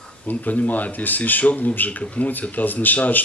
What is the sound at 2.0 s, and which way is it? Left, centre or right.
Speech, left.